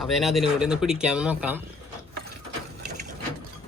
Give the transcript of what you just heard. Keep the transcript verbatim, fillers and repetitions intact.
അപ്പോൾ ഞാൻ അതിനും കൂടി ഒന്ന് പിടിക്കാമെന്ന് നോക്കാം.